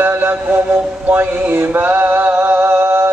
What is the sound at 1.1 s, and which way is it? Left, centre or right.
Male singing, right.